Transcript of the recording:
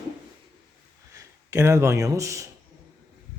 Genel banyomuz.